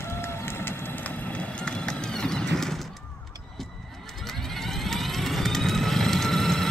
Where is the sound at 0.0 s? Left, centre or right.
Left; by 2.9 s centre.